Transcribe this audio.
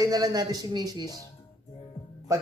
Na lang natin si Mrs.